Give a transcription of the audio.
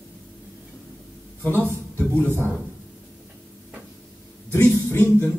Vanaf de boulevard. Drie vrienden.